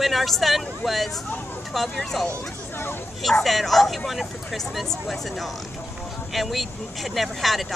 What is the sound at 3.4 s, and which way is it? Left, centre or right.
Speech, centre.